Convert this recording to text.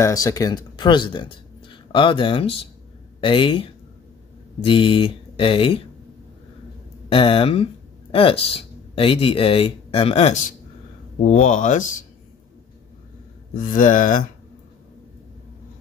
Second president. Adams, A D A M S, A D A M S, was the